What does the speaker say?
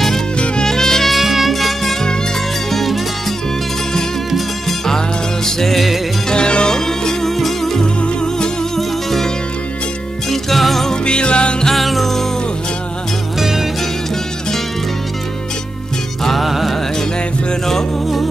I say hello, engkau bilang aloha. I never know.